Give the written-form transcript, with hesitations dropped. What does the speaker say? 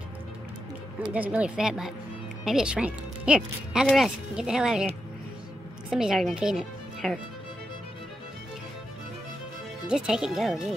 It doesn't really fit, but maybe it shrank. Here, have the rest. Get the hell out of here. Somebody's already been feeding it. Her. Just take it and go, geez.